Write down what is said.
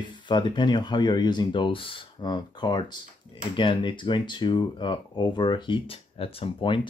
If depending on how you're using those cards, again, it's going to overheat at some point.